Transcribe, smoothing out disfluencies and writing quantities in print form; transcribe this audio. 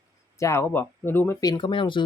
เจ้าก็บอกดูไม่เป็นก็ไม่ต้องซื้อ